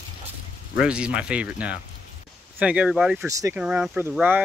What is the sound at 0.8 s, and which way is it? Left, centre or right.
Speech, centre.